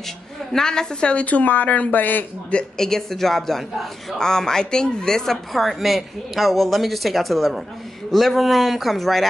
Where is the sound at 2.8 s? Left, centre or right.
Centre.